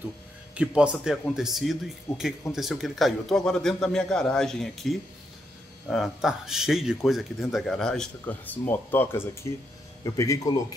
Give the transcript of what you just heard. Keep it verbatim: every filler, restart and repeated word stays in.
Que possa ter acontecido e o que aconteceu que ele caiu. Eu tô agora dentro da minha garagem aqui. Ah, tá cheio de coisa aqui dentro da garagem, tá com as motocas aqui. Eu peguei e coloquei.